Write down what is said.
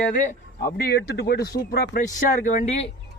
அப்படியே எடுத்துகிட்டு போயிட்டு சூப்பராக ஃப்ரெஷ்ஷாக இருக்குது வண்டி.